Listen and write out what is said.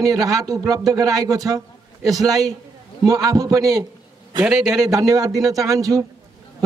राहत उपलब्ध गराएको छ। यसलाई म आफू पनि धेरै धेरै धन्यवाद दिन चाहन्छु।